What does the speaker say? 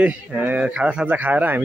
खाजासाजा खाएर हामी।